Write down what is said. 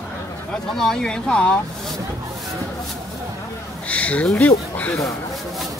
来尝尝，1元一串啊。 16。对的。